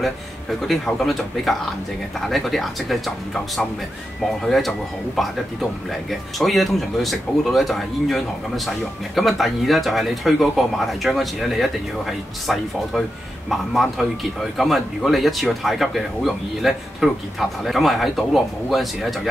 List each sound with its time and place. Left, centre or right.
0.6 s speech: centre
4.5 s speech: centre